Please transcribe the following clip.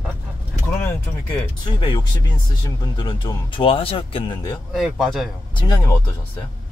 그러면 좀 이렇게 수입에 욕심 있으신 분들은 좀 좋아하셨겠는데요? 네, 맞아요. 팀장님 어떠셨어요?